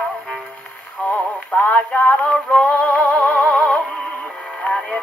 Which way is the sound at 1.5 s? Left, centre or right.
Left.